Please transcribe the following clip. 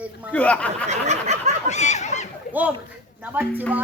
ஓம் நமச்சிவாய.